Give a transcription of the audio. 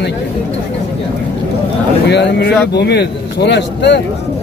1,5 millionga bo'lmaydi. So'rashdi.